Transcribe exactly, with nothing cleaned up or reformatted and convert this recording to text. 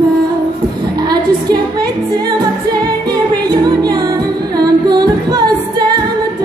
I just can't wait till my ten-year reunion. I'm gonna bust down the door.